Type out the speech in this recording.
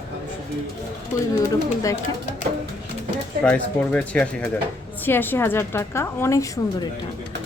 খুবই বিউটিফুল দেখেন। প্রাইস পড়বে 86,000। 86,000 টাকা, অনেক সুন্দর এটা।